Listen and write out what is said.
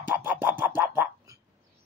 Pa, pa, pa, pa, pa, pa.